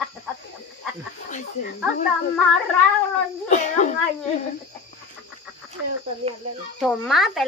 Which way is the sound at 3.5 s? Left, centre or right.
Left.